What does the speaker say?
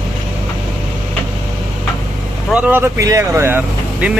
थोड़ा थोड़ा तो पी लिया करो यार, दिन।